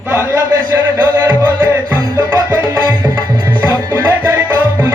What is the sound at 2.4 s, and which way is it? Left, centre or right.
Music, right.